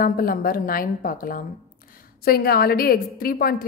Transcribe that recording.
Example number 9 பார்க்கலாம். So இங்கே already 3.3.